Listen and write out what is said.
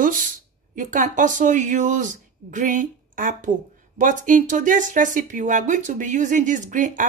You can also use green apple. But in today's recipe, we are going to be using this green apple.